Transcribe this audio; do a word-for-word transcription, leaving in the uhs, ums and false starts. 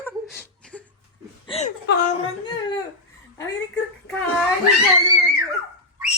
പറഞ്ഞല്ലോ, അതെനിക്ക് കാര്യം.